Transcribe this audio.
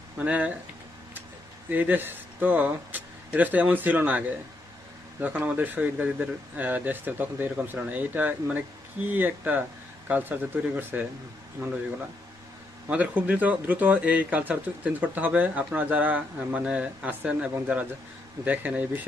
মানে এই দেশ তো এমন ছিল না আগে, যখন আমাদের শহীদ গাজীদের দেশ ছিল তখন তো এরকম ছিল না। এইটা মানে কি একটা কালচার যে তৈরি করছে মানুষগুলা। আমাদের খুব দ্রুত দ্রুত এই কালচার চেঞ্জ করতে হবে। আপনারা যারা মানে আছেন এবং যারা দেখেন এই বিষয়।